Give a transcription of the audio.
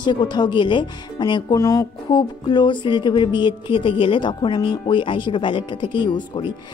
কোথাও গেলে, মানে কোনো খুব ক্লোজ রিলেটিভের বিয়ে টিয়েতে গেলে তখন আমি ওই আইশ্যাডো প্যালেটটা থেকে ইউজ করি।